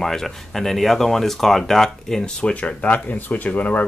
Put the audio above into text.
And then the other one is called Dock In Switcher. Dock In Switcher is whenever I